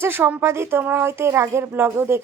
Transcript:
শম্পাদি, তোমরা হয়তো এর আগের ব্লগেও দেখে।